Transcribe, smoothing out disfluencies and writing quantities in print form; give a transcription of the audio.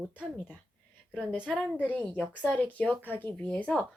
못합니다. 그런데 사람들이 역사를 기억하기 위해서